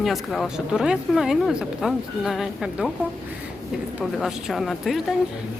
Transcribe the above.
Я сказала, що туризм, і, ну, запитала, на як довго. Я відповіла, що на тиждень.